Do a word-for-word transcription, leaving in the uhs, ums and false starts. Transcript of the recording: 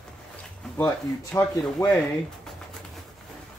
But you tuck it away.